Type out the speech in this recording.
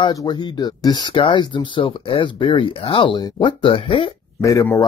Where he disguised himself as Barry Allen. What the heck? Made a